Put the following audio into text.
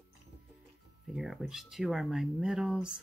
Figure out which two are my middles.